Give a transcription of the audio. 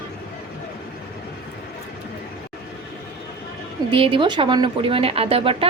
দিয়ে দিব সামান্য পরিমাণে আদা বাটা।